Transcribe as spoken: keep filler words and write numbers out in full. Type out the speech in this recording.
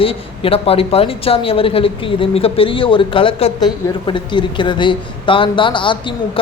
எடப்பாடி பழனிசாமி அவர்களுக்கு இது மிகப்பெரிய ஒரு கலக்கத்தை ஏற்படுத்தி இருக்கிறது. தான் தான் அதிமுக.